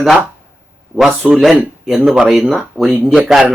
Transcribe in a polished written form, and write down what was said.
വസുലൻ എന്ന് പറയുന്ന ഒരു ഇന്ത്യക്കാരൻ.